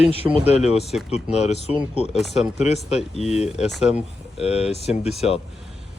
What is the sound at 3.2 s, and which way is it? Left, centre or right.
Speech, left.